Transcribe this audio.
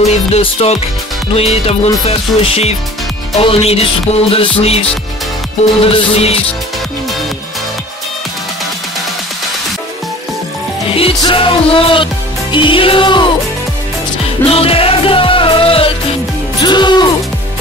Leave the stock. With it, I've gone fast to a shift. All I need is to pull the sleeves, pull the sleeves. It's all you know that I got to.